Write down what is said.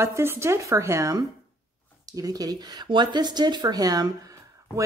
What this did for him, even the kitty, what this did for him